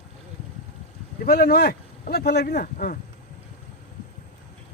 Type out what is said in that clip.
Iphale nohoi, olop phale ahibi na.